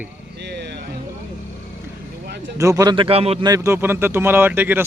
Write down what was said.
जोपर्यंत काम होत नाही तोपर्यंत तुम्हाला वाटते की.